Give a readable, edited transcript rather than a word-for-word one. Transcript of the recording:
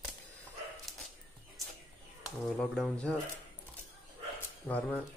अब लकडाउन छ, घरमा।